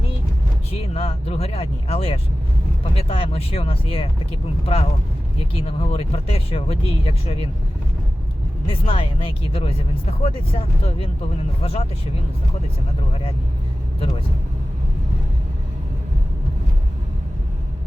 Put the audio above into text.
Чи на другорядній. Але ж пам'ятаємо, що у нас є такий пункт правил, який нам говорить про те, що водій, якщо він не знає, на якій дорозі він знаходиться, то він повинен вважати, що він знаходиться на другорядній дорозі.